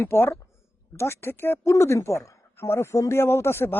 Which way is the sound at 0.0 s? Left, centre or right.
Left.